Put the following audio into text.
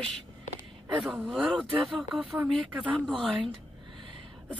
It's a little difficult for me because I'm blind.